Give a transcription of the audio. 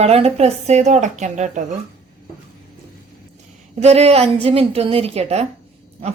അവിടെ പ്രസ് ചെയ്ത് ഉടയ്ക്കണ്ട കേട്ടോ. ഇതൊരു 5 മിനിറ്റ് ഒന്ന് ഇരിക്കട്ടെ.